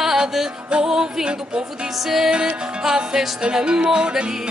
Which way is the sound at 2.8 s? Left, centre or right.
Right.